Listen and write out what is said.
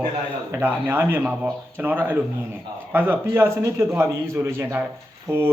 ဒါအများအမြင်မှာပေါ့။ကျွန်တော်တော့အဲ့လိုမြင်တယ်။ဘာလို့ဆိုတော့ PR စနစ်ဖြစ်သွားပြီဆိုလို့ရှိရင်ဒါဟို